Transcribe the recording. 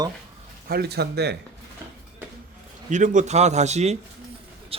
할리 차인데 이런 거 다 다시.